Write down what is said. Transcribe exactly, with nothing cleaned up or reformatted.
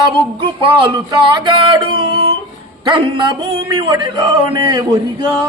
ఉగ్గు పాలు తాగాడు, కన్న భూమి ఒడిలోనే ఒరిగా.